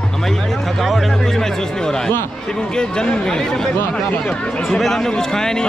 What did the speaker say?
हमारी इतनी थकावट है, कुछ महसूस नहीं हो रहा है, सिर्फ उनके जन्म में। वाह, क्या बात है। सुबह से हमने कुछ खाया नहीं।